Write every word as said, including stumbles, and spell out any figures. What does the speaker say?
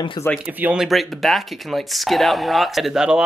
Because like if you only break the back, it can like skid out and rocks. I did that a lot.